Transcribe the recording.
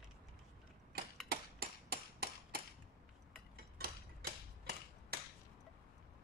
(no speech)